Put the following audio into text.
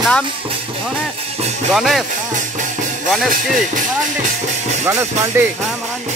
নাম? গণেশ। গণেশ কি? গণেশ মান্ডি।